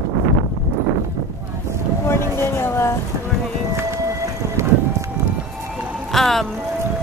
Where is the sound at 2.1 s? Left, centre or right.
Left.